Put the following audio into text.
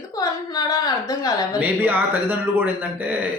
ఎందుకు అంటున్నాడో అని అర్థం కాలే ఎవరికి. మేబీ ఆ తల్లిదండ్రులు కూడా ఏంటంటే.